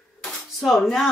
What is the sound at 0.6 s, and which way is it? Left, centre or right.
Speech, centre.